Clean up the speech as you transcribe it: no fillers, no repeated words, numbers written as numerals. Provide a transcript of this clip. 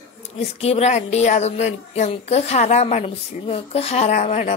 Whisky, brandy അതൊന്നും ഞങ്ങൾക്ക് ഹറാമാണ്, മുസ്ലിമുകൾക്ക് ഹറാമാണ്.